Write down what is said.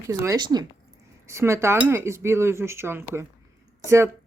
З вишні, з сметаною і з білою згущенкою. Це